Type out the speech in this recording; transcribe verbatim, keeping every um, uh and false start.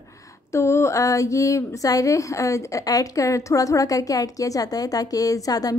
तो ये ज़ाहिर ऐड कर थोड़ा थोड़ा करके ऐड किया जाता है ताकि ज़्यादा।